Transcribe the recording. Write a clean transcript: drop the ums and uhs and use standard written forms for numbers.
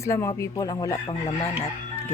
Sila mga people ang wala pang laman at.